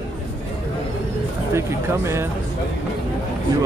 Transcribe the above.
If you could come in, you